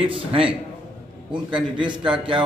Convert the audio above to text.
हैं, उन कैंडिडेट्स का क्या।